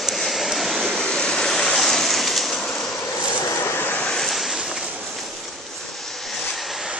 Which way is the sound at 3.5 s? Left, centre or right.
Left.